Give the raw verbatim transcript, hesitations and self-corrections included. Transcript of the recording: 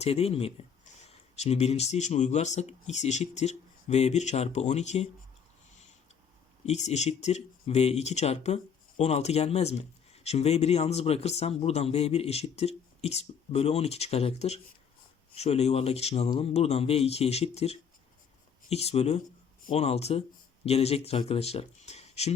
T değil miydi? Şimdi birincisi için uygularsak x eşittir V bir çarpı on iki, x eşittir V iki çarpı on altı gelmez mi? Şimdi V biri yalnız bırakırsam buradan V bir eşittir x bölü on iki çıkacaktır. Şöyle yuvarlak için alalım. Buradan V iki eşittir x bölü on altı gelecektir arkadaşlar. Şimdi